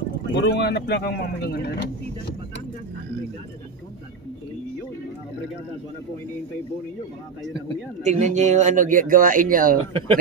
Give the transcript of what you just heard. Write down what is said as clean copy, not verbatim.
Puro nga hanap lang kang mga ano. Yun, mga kabrigada, so ano po hinihintay po ninyo? Baka kayo na ho yan. Tingnan niyo yung ano, gawain niya, oh.